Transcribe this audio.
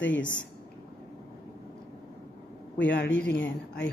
Days we are living in. I